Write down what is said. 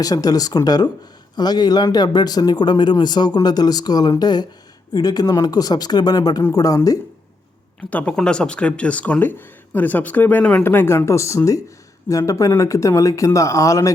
తెలుసుకుంటారు. అలాగే ఇలాంటి అప్డేట్స్ అన్నీ కూడా మీరు మిస్ అవ్వకుండా తెలుసుకోవాలంటే వీడియో కింద మనకు సబ్స్క్రైబ్ అనే బటన్ కూడా ఉంది, తప్పకుండా సబ్స్క్రైబ్ చేసుకోండి. మరి సబ్స్క్రైబ్ అయిన వెంటనే గంట వస్తుంది. గంట పైన నొక్కితే మళ్ళీ కింద ఆల్ అనే